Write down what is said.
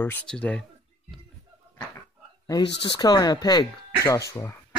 Today. And he's just killing a pig, Joshua.